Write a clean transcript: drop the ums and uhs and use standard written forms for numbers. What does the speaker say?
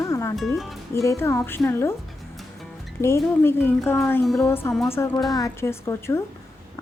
అలాంటివి. ఇదైతే ఆప్షనల్. లేదు మీకు ఇంకా ఇందులో సమోసా కూడా యాడ్ చేసుకోవచ్చు.